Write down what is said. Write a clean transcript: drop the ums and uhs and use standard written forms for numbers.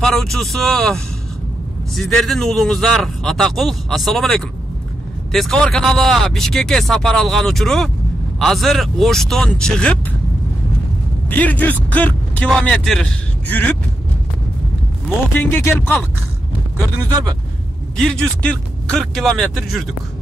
Баруучусу сиздердин уулуңуздар Атакул. Ассалому алейкум. Тез кабар каналы Бишкекке сапар алган учуру. Азыр Оштон чыгып, 140 километр жүрүп, Ноокенге келип калдык. Көрдүңүздөрбү? 140 километр жүрдүк.